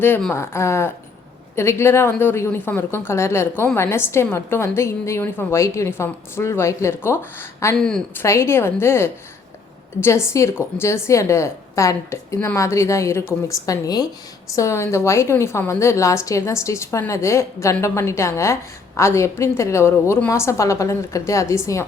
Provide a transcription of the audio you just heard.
ரெகுலராக வந்து ஒரு யூனிஃபார்ம் இருக்கும், கலரில் இருக்கும். வெனஸ்டே மட்டும் வந்து இந்த uniform white uniform full ஒயிட்டில் இருக்கும். அண்ட் ஃப்ரைடே வந்து ஜெர்சி இருக்கும், Jersey and pant இந்த மாதிரி தான் இருக்கும் மிக்ஸ் பண்ணி. ஸோ இந்த ஒயிட் யூனிஃபார்ம் வந்து லாஸ்ட் இயர் தான் ஸ்டிச் பண்ணது, கண்டம் பண்ணிட்டாங்க. அது எப்படின்னு தெரியல, ஒரு மாதம் பல பலன்னு இருக்கிறதே அதிசயம்.